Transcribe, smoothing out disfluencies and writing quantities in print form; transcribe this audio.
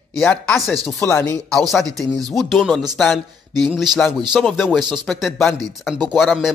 He had access to Fulani Hausa detainees who don't understand the English language. Some of them were suspected bandits and Boko Haram.